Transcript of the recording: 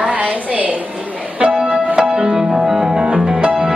Ah, ese. Dime.